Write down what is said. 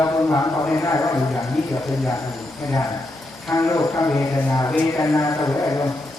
พึงหวังก็ไม่ได้ว่าอยู่อย่างนี้จะเป็นอย่างอื่นไม่ได้ ทั้งโลกทั้งเวทนาเวทนาเสวยอารมณ์